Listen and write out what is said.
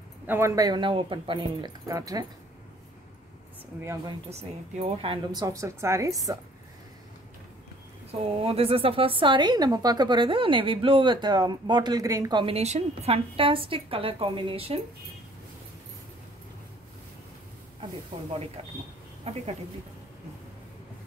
நான் one by ஒன்னாக open பண்ணி உங்களுக்கு காட்டுறேன். So we are going to see pure handloom soft silk sarees. So this is the first saree. நம்ம பார்க்க போகிறது navy blue with bottle green combination, fantastic colour combination. அப்படியே full பாடி காட்டணும், அப்படியே காட்டி இப்படி.